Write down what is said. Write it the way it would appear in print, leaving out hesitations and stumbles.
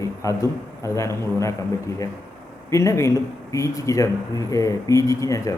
അതും അത് കാരണം മുഴുവനാക്കാൻ പറ്റിയില്ല. പിന്നെ വീണ്ടും PGക്ക് ചേർന്നു. PGക്ക് ഞാൻ ചേർന്നു.